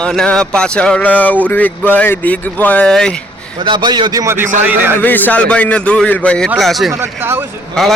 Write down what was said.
અને પાછળ ઉર્વિકભાઈ, દીગભાઈ, બધા ભાઈઓ ધીમે ધીમે આવી રહ્યા. વિશાલભાઈ ને ધ્રુવીલભાઈ એટલા છે.